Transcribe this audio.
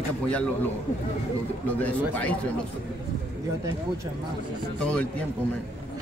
Que apoyar lo de su país, Dios te escucha más. Todo el tiempo, man.